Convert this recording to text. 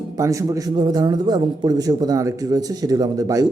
পানি সম্পর্কে সুন্দরভাবে ধারণা দেবো এবং পরিবেশের উপাদান আরেকটি রয়েছে, সেটি হলো আমাদের বায়ু।